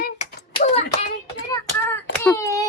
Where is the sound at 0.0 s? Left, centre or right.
Centre.